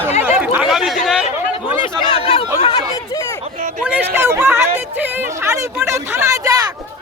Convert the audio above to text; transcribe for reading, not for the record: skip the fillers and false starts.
আগামী দিনে পুলিশকে আমরা উপহার দিচ্ছি, পুলিশকে উপহার দিচ্ছি, শাড়ি পরে থানায় যাক।